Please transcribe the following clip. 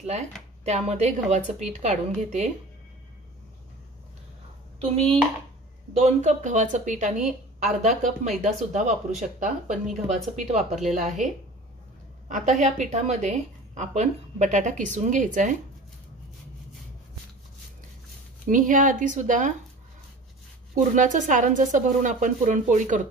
त्यामध्ये गव्हाचं पीठ काढून घेते. तुम्ही 2 कप गव्हाचं पीठ आणि अर्धा कप मैदा सुद्धा वापरू शकता, पण मी गव्हाचं पीठ वापरलेलं आहे. आता ह्या पिठामध्ये आपण बटाटा किसून घ्यायचा आहे. मी ह्या आधी सुद्धा पुरणाचं सारण जसं भरून आपण पुरणपोळी करतो.